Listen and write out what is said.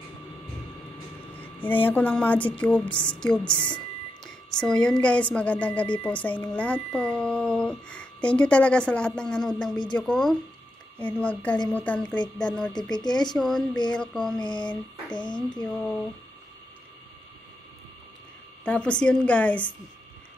Nilagyan ko ng Maggi cubes. So yun guys, magandang gabi po sa inyong lahat po. Thank you talaga sa lahat ng nanood ng video ko. And huwag kalimutan click the notification bell, comment. Thank you. Tapos yun guys,